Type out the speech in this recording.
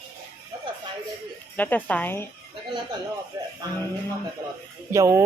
แล้วแต่ไซส์ด้วยพี่ แล้วแต่ไซส์ แล้วก็แล้วแต่รอบด้วยปลามันไม่เท่ากันตลอด เดี๋ยว